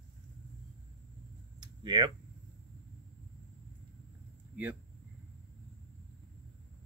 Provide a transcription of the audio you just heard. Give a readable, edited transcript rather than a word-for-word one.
Yep. Yep.